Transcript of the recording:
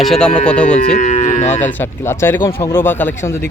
সাথে আমরা কথা বলছি নোয়াখালী 60 কিলো। আচ্ছা, এরকম সংগ্রহ বা কালেকশন যদি